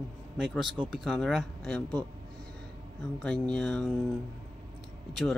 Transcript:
Microscopic camera. Ayan po ang kanyang itsura.